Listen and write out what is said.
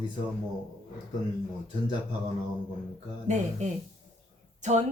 여기서 뭐 어떤 뭐 전자파가 나오는 겁니까? 네, 네. 전.